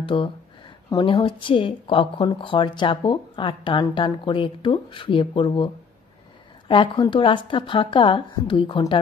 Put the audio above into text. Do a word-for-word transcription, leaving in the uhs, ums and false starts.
মনে হচ্ছে কখন খড় চাপো আর টান টান করে একটু শুয়ে পড়ব। আর এখন তো রাস্তা ফাঁকা, দুই ঘন্টার।